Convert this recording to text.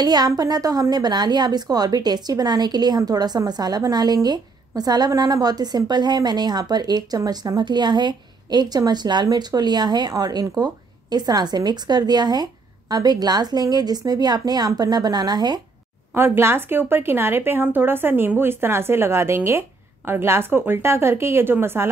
चलिए आम पन्ना तो हमने बना लिया। अब इसको और भी टेस्टी बनाने के लिए हम थोड़ा सा मसाला बना लेंगे। मसाला बनाना बहुत ही सिंपल है। मैंने यहाँ पर 1 चम्मच नमक लिया है, 1 चम्मच लाल मिर्च को लिया है और इनको इस तरह से मिक्स कर दिया है। अब एक ग्लास लेंगे जिसमें भी आपने आम पन्ना बनाना है और ग्लास के ऊपर किनारे पे हम थोड़ा सा नींबू इस तरह से लगा देंगे और ग्लास को उल्टा करके ये जो मसाला